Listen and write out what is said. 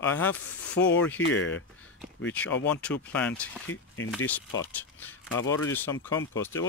I have four here, which I want to plant in this pot. I've already some compost. There